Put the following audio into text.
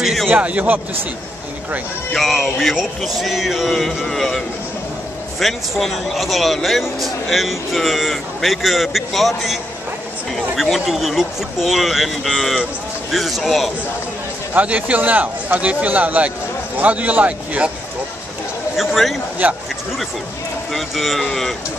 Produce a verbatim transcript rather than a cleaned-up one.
Yeah, you hope to see in Ukraine. Yeah, we hope to see uh, uh, fans from other lands and uh, make a big party. We want to look football and uh, this is our How do you feel now? How do you feel now? Like, how do you like here? Top, top. Ukraine. Yeah. It's beautiful. The, the